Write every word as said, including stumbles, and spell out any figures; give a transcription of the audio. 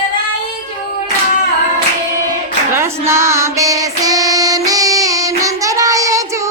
ઝુલાવે. કૃષ્ણ બેસે ને નંદરાય.